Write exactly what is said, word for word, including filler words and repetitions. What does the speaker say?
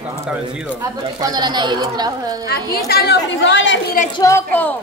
Está vencido. Ah, porque cuando la Nayeli trajo de Aquí están los frijoles, mire Choco.